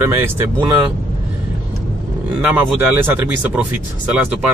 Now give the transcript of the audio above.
Vremea este bună, n-am avut de ales, a trebuit să profit, să las deoparte.